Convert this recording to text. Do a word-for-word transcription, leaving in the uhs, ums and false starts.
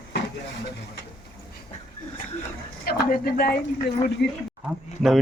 नवीन.